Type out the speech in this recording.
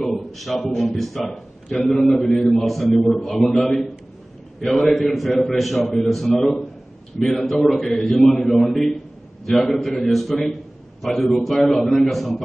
Shop పంపిస్తారు. Chandranna village malls అన్ని కూడా బాగుండాలి. ఎవరైతే ఇక్కడ fair price shop dealers ఉన్నారో మీరంతా కూడా ఒక యజమానిగా ఉండి జాగ్రత్తగా చేసుకుని 10 రూపాయలు అదనంగా.